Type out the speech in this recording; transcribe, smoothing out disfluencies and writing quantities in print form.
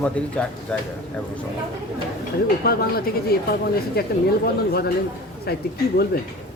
আমাদেরই জায়গা এবং সময়। ওপার বাংলা থেকে যে এপার বাংলা এসেছে একটা মেলবন্ধন ঘটালেন সাহিত্যে, কী বলবেন?